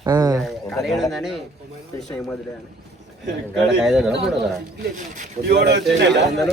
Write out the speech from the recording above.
ఖాళీగా ఉందని పిలిచిన, ఏం వదిలే అని. గంటకు 500, 300?